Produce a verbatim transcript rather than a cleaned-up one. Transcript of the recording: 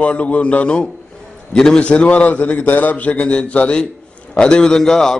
వాళ్ళు కూడాను ఎనిమిది శనివారాలు శనికి తైలాభిషేకం చేయించాలి. అదేవిధంగా.